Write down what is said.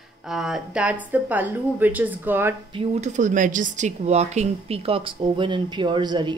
That's the pallu, which has got beautiful majestic walking peacocks woven in pure zari.